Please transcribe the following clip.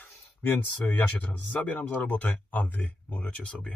Więc ja się teraz zabieram za robotę, a wy możecie sobie